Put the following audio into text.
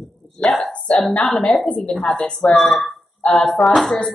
Yes, Mountain America's even had this where fraudsters